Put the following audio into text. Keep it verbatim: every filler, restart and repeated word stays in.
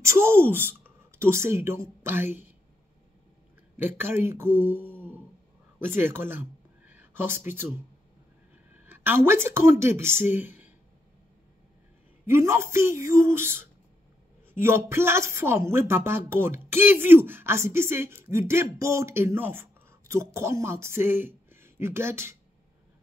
Chose to say you don kpai. They carry you go, wetin they call am, hospital. And wetin come dey be say, you no fit use your platform wey Baba God give you, as e be say you dey bold enough to come out say you get.